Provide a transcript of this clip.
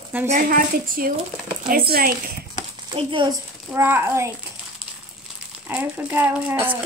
Very hard to chew. It's like those raw, like, I forgot how.